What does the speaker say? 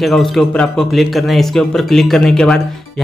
उसके ऊपर आपको क्लिक करना है। इसके ऊपर क्लिक करने के बाद।